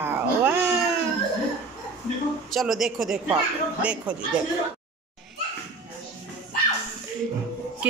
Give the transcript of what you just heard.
वाह, चलो देखो देखो, आप देखो जी, देखो।